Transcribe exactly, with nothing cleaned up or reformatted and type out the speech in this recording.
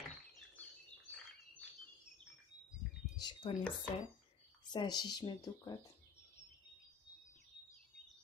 Shikoni se sa e shijshme duket.